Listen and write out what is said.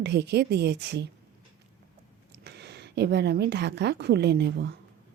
ঢেকে দিয়েছি। এবার আমি ঢাকা খুলে নেব।